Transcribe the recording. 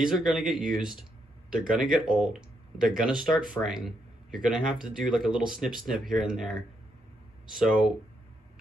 These are gonna get used, they're gonna get old, they're gonna start fraying. You're gonna have to do like a little snip snip here and there. So